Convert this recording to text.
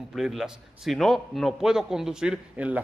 Cumplirlas. Si no, no puedo conducir en la